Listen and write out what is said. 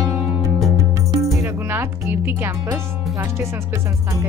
Raghunath Kirti campus राष्ट्रीय संस्कृत संस्थान का।